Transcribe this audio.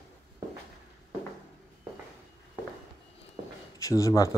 İkinci mərtəbə.